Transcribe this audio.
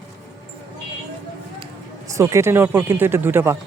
So কেটে নেওয়ার পর কিন্তু এটা দুইটা ভাগ।